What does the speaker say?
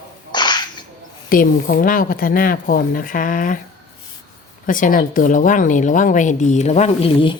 เต็มของลาวพัฒนาพร้อมนะคะ เพราะฉะนั้นตัวระวังนี่ระวังไว้ให้ดี ระวังอีหลี